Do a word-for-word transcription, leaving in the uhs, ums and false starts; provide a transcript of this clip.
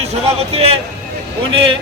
সভাপতি উনি।